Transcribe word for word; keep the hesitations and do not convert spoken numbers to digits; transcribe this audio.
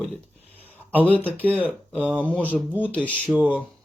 Але таке е, може бути, що.